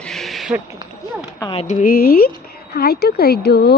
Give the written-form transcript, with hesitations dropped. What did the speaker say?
आदमी हाय तो कर दो।